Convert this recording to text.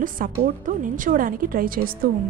సపోర్ట్తో నించోవడానికి ట్రై చేస్తూ.